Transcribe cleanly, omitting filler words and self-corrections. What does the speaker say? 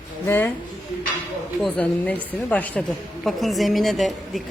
Ve bozanın mevsimi başladı. Bakın zemine de dikkat.